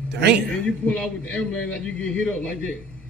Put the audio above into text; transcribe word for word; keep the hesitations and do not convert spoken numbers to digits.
Damn. And you pull out with the ambulance, like you get hit up like that.